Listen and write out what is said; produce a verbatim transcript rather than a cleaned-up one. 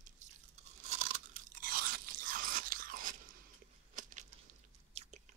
(no speech)